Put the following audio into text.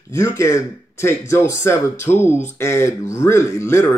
You can take those 7 tools and really literally